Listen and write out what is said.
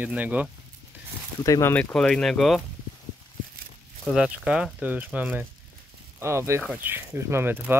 Jednego. Tutaj mamy kolejnego kozaczka. To już mamy. O, wychodź. Już mamy dwa.